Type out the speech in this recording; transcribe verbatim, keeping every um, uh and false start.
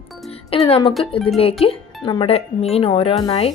ഇനി നമുക്ക് ഇതിലേക്ക് നമ്മുടെ മീൻ ഓരോന്നായി.